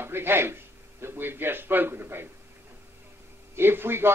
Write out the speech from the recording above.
Public house that we've just spoken about. If we got